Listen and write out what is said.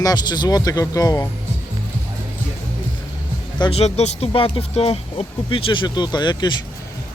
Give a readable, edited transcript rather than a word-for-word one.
Zł około. Także do 100 batów to obkupicie się tutaj. Jakieś